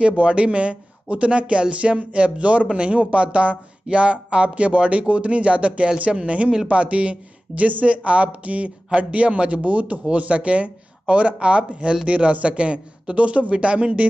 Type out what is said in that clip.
Body में उतना calcium absorb नहीं हो पाता या आपके बॉडी को उतनी ज़्यादा कैल्शियम नहीं मिल पाती जिससे आपकी हड्डियां मजबूत हो सकें और आप हेल्दी रह सकें। तो दोस्तों विटामिन डी।